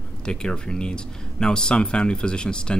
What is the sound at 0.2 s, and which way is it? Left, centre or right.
Speech, centre.